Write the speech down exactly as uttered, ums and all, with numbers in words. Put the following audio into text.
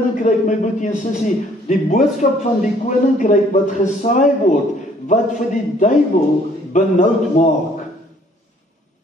Koninkryk, my boetie en sussie, die boodskap van die koninkryk wat gesaai word, wat vir die duiwel benoud maak.